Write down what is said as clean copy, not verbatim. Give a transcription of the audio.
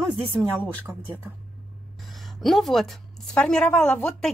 Ну, здесь у меня ложка где-то. Ну вот, сформировала вот